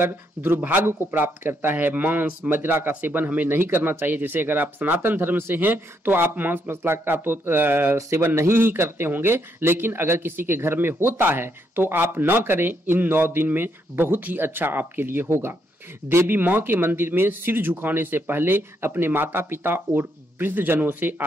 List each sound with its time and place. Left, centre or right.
0.0 s speech: right